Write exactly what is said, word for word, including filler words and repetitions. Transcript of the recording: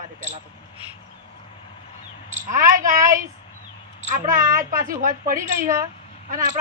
દે પહેલા તો. Hi guys, આપણા આજ પાછી હોજ પડી ગઈ હ અને આપણા.